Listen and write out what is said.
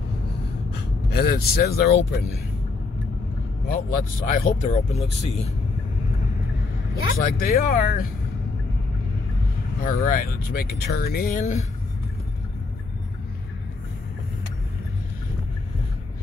And it says they're open. Well, I hope they're open. Let's see. Looks like they are. All right, let's make a turn in.